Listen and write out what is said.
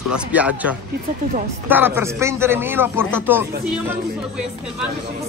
Sulla spiaggia. Pizzotto tosto. Tara per spendere meno ha portato. Sì, io mangio solo queste, il bagno.